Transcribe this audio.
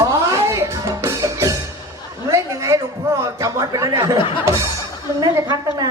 โอ๊ย มึงเล่นยังไงให้หลวงพ่อจำวัดไปแล้วเนี่ย มึงน่าจะพักตั้งนาน